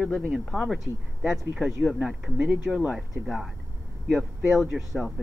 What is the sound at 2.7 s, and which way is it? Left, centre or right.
Speech, centre.